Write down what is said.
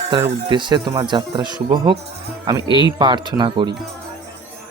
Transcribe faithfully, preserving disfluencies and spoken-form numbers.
যাত্রার উদ্দেশ্যে তোমার যাত্রা শুভ হোক, আমি এই প্রার্থনা করি।